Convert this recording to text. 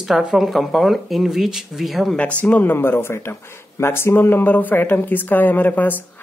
Start from compound in which we have maximum number of atom. Maximum number of atom किसका है हमारे पास?